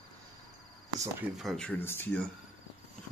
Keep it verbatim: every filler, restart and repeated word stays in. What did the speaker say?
Ist auf jeden Fall ein schönes Tier.